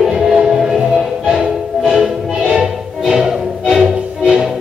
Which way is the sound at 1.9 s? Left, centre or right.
Centre.